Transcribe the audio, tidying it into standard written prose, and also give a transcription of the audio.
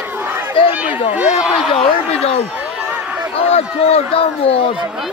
Here we go, here we go, here we go. Hardcore Dan Ward.